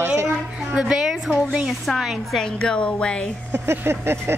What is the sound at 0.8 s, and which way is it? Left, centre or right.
Speech, centre.